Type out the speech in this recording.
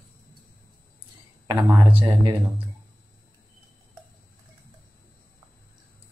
இப்போ நம்ம அரைச்சதை வந்து இதில் ஊற்றுவோம்.